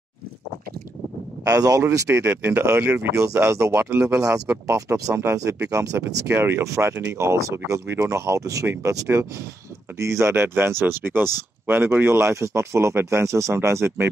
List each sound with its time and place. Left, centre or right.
1.4 s speech: right
2.0 s speech: right
6.2 s speech: right